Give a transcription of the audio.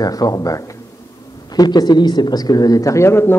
À Forbach. Philippe Castelli, c'est presque le vedettariat maintenant.